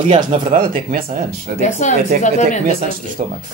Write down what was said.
Aliás, na verdade, até começa antes. Até começa antes do estômago.